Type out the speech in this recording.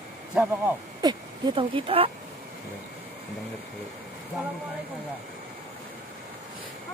Siapa kau? Dia tahu kita. Ya, denger dulu. Assalamualaikum.